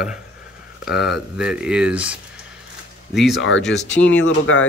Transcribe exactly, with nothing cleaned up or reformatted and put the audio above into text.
Uh, that is, these are just teeny little guys.